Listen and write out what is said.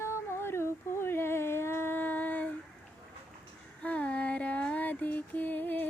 ഒരു പുഴയായി ആരാധികേ.